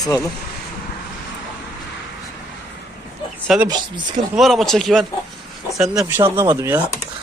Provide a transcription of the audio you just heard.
Alalım. Sende bir sıkıntı var ama Chucky, ben senden bir şey anlamadım ya.